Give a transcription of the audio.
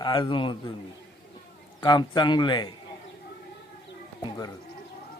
आज म्हणतो मी, काम चांगलं आहे करत.